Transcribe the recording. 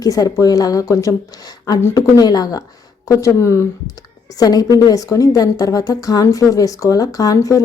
సరిపోయేలాగా కొంచెం అంటుకునేలాగా కొంచెం శనగపిండి వేసుకొని దాని తర్వాత కార్న్ఫ్లోర్ వేసుకోవాలా. కార్న్ఫ్లోర్.